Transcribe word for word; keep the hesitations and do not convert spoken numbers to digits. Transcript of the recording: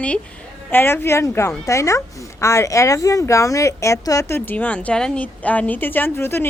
Arabian gown, তাই না? আর Arabian গাউনের এত এত ডিমান্ড, যারা নিতে চান দ্রুত।